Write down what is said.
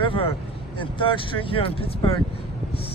River in 3rd Street here in Pittsburgh.